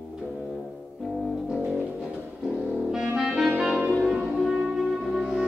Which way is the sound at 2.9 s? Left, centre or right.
Centre.